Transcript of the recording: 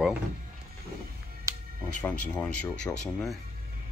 Well, nice Vance and Hines short shots on there.